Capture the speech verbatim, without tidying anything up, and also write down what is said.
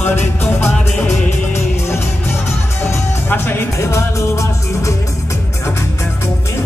তোমারে। আচ্ছা, এই ভালোবাসিতে।